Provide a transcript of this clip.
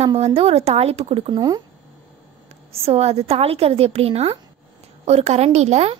நம்ம வந்து ஒரு தாளிப்பு கொடுக்கணும். ஸோ அது தாளிக்கிறது எப்படின்னா, ஒரு கரண்டியில்.